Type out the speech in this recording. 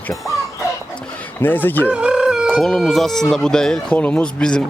Neyse ki konumuz aslında bu değil. Konumuz bizim.